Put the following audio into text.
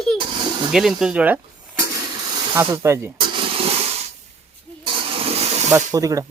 गेली ना तुझ्या डोळ्यात? असंच पाहिजे. बस, हो तिकडं.